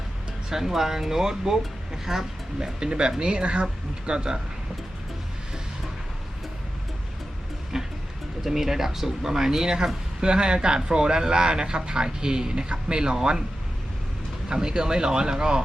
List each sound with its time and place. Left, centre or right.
0.5 s speech: centre
2.6 s speech: centre
7.7 s music: centre
8.4 s speech: centre
14.5 s speech: centre